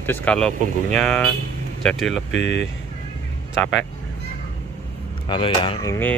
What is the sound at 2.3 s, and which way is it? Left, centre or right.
Speech, left.